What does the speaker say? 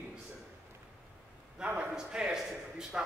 A sinner. Not like it's past tense, like you stopped.